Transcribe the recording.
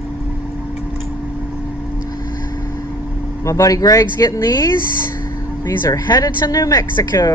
My buddy Greg's getting these. These are headed to New Mexico.